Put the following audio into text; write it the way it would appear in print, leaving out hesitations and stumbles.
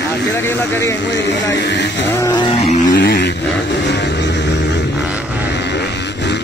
Así era que yo la quería en Willy, ahí.